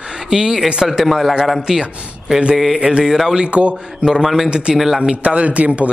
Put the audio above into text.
Y está el tema de la garantía. El de hidráulico normalmente tiene la mitad del tiempo.